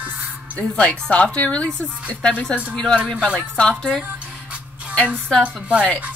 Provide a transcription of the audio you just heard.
his like softer releases, if that makes sense, if you know what I mean by like softer and stuff. But